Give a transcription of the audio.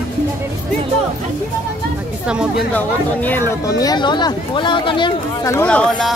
Aquí estamos viendo a Otoniel. Otoniel, hola. Hola, Otoniel. Saludos. Hola, hola.